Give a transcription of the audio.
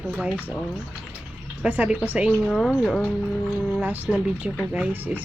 Ito guys, oh. Pasabi ko sa inyo, noong last na video ko guys, is